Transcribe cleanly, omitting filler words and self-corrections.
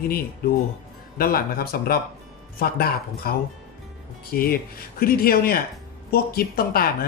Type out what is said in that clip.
ที่นี่ดูด้านหลังนะครับสำหรับฝักดาบของเขา โอเค คือ detail เนี่ย พวกกิฟต์ต่างๆนะ